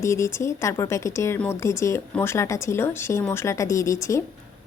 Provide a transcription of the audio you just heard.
দিয়ে দিচ্ছি। তারপর প্যাকেটের মধ্যে যে মশলাটা ছিল সেই মশলাটা দিয়ে দিচ্ছি।